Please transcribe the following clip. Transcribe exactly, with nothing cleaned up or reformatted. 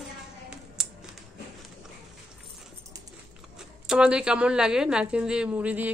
তোমাদের কেমন লাগে নারকেল দিয়ে মুড়ি দিয়ে?